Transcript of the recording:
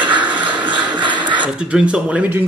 I have to drink some more. Let me drink.